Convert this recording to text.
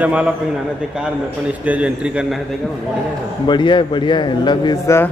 माला पहनाना थे कार में, अपन स्टेज एंट्री करना है, देखो बढ़िया है। बढ़िया है, बढ़िया है। Love is the.